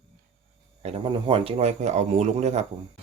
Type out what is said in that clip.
ให้น้ำมันร้อนจักหน่อยค่อยเอาหมูลงเด้อครับผม